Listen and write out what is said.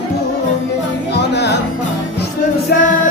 Bu mening onam. Xush.